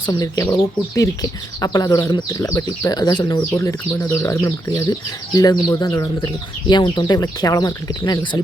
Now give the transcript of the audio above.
பண்ணியிருக்கேன், எவ்வளவோ கொட்டியிருக்கேன். அப்போல்லாம் அதோட அருமை தெரியல. பட் இப்போ அதான் சொன்ன, ஒரு பொருள் இருக்கும்போது அதோட அருமை நமக்கு தெரியாது, இல்லைங்கும்போது தான் அதோட அருமை தெரியும். ஏன் உன் தொண்டை இவ்வளோ கேவலமாக இருக்குன்னு கேட்டிங்கன்னா, எனக்கு சளி.